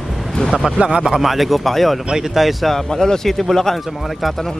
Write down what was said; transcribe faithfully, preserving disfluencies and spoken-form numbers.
So, tapat lang ha, baka maligaw pa kayo. Located tayo sa Malolos City, Bulacan sa mga nagtatanong.